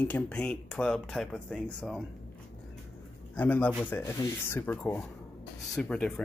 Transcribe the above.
Ink and paint club type of thing. So I'm in love with it. I think it's super cool, super different.